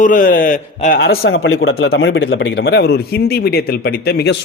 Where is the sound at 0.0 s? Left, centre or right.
Left.